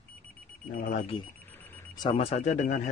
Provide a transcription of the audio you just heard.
Nyala lagi. Sama saja dengan.